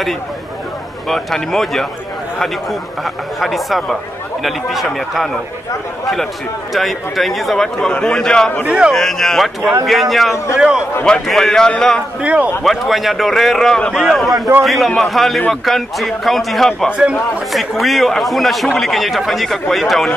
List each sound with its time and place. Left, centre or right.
1.0 s a man's voice: centre
6.7 s a man's voice: centre
8.6 s a man's voice: centre
8.9 s a man's voice: centre
12.2 s a man's voice: centre
12.6 s a man's voice: centre
16.9 s a man's voice: centre
17.5 s a man's voice: centre